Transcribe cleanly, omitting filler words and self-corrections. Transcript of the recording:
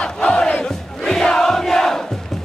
Orange, we are Omnium.